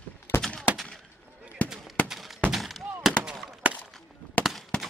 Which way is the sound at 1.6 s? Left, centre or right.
Left.